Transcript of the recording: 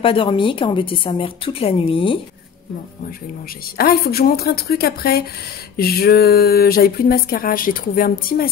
Pas dormi, qui a embêté sa mère toute la nuit. Bon, moi je vais manger. Ah, il faut que je vous montre un truc après. J'avais plus de mascara. J'ai trouvé un petit mascara.